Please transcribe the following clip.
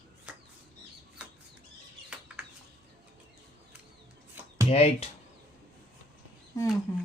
8.